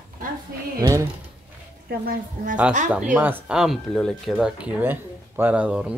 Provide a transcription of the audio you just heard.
Ah, sí. Miren. Está más amplio. Hasta Más amplio le quedó aquí, ¿ve? Para dormir.